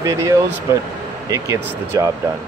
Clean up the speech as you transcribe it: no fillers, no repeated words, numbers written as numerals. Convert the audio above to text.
videos, but it gets the job done.